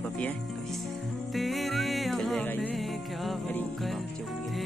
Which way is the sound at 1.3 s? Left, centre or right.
Centre.